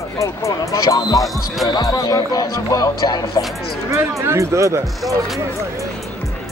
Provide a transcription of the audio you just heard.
Sean Martin spread out there as well, Tiger fans. Use the other.